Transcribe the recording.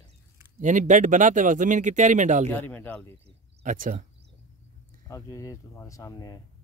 यानी बेड बनाते वक्त ज़मीन की तैयारी में डाल दिया? तैयारी में डाल दी थी। अच्छा। अब जो ये तुम्हारे सामने है।